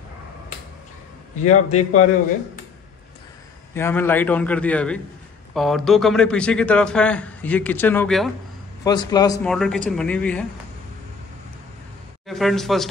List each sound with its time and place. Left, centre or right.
1.7 s a man's voice: left
3.7 s speech: centre
8.8 s a man's voice: centre
9.5 s speech: centre
12.3 s speech: centre